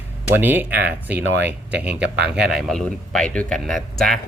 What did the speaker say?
วันนี้สี่นอยจะเฮงจะปังแค่ไหนมาลุ้นไปด้วยกันนะจ๊ะ